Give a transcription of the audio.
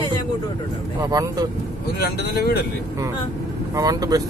ഞാൻ കൊണ്ടുപോയിട്ടുണ്ട് അവിടെ. പണ്ട് ഒരു 2 നില വീടല്ലേ? ആ പണ്ട് ബസ്.